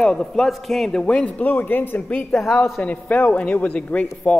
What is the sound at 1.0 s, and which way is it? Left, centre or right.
A man's voice, centre.